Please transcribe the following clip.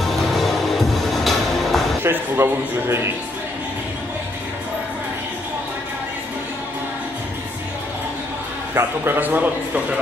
6 круговых движений. Да, только разворот, только.